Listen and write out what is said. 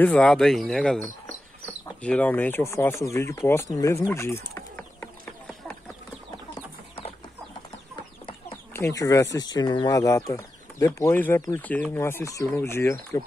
Aí, né, galera? Geralmente eu faço o vídeo e posto no mesmo dia. Quem estiver assistindo numa data depois é porque não assistiu no dia que eu